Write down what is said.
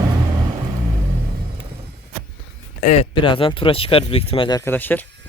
Evet, birazdan tura çıkarız büyük ihtimalle arkadaşlar.